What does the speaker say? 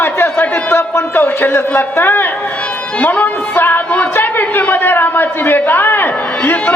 त्यासाठी तप पण कौशल्यच लागतंय. म्हणून साधूच्या भेटीमध्ये रामाची भेट आहे. इतर.